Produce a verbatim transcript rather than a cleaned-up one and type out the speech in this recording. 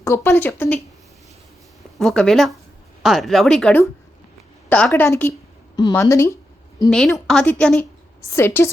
గొప్పలు చెప్తుంది. ఒకవేళ ఆ రౌడీగాడు తాగడానికి మందుని నేను ఆదిత్యాని సెట్ చేసి.